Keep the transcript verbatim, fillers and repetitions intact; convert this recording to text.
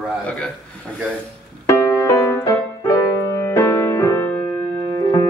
Ride. Okay. Okay.